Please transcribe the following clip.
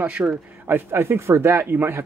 Not sure. I think for that you might have